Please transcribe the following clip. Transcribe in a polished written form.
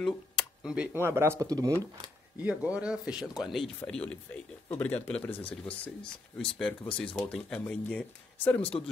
Um abraço para todo mundo. E agora, fechando com a Neide Faria Oliveira. Obrigado pela presença de vocês. Eu espero que vocês voltem amanhã. Estaremos todos